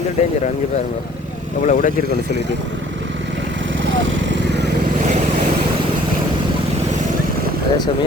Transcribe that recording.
Danger அஞ்சு பாருங்க எவ்வளோ உடைச்சிருக்குன்னு சொல்லிட்டு. அதே சமயம்.